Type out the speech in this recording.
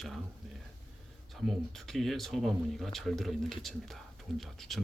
네, 삼홍 특유의 서바 무늬가 잘 들어있는 개체입니다. 종자 추천.